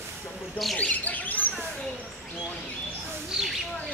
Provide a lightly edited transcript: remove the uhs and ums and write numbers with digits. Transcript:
Jumbo, jumbo. Morning.